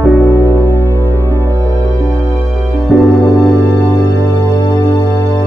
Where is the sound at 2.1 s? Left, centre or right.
Left.